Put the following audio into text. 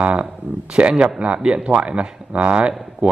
Sẽ nhập là điện thoại này, đấy, của.